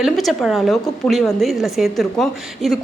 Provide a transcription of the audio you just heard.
எலுமிச்சப்பழம் அளவுக்கு புளி வந்து இதில் சேர்த்துருக்கோம். இது.